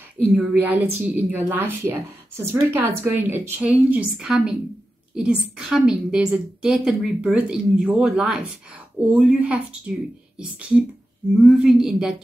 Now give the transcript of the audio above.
in your reality, in your life here. So Spirit Guides going, a change is coming. It is coming. There's a death and rebirth in your life. All you have to do is keep moving in that